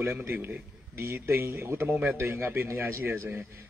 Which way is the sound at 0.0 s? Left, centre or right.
Right.